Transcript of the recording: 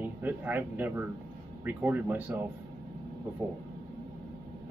I've never recorded myself before.